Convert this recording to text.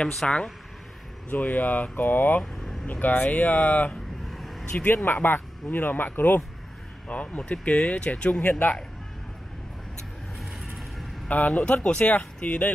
Sáng rồi có những cái chi tiết mạ bạc cũng như là mạ chrome. Đó, một thiết kế trẻ trung hiện đại. Nội thất của xe thì đây.